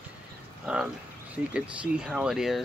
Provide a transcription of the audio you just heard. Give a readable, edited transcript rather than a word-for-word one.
So you could see how it is.